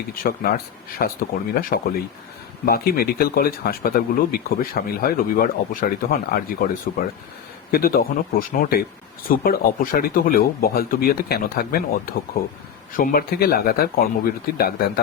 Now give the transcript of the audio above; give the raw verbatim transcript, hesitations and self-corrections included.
চিকিৎসক, নার্স, স্বাস্থ্যকর্মীরা সকলেই। বাকি মেডিকেল কলেজ হাসপাতালগুলো বিক্ষোভে সামিল হয়। রবিবার অপসারিত হন আরজি করের সুপার। কিন্তু তখনও প্রশ্ন ওঠে, সুপার অপসারিত হলেও বহাল তবিয়তে কেন থাকবেন অধ্যক্ষ? সোমবার থেকে লাগাতার কর্মবিরতির ডাক দেন।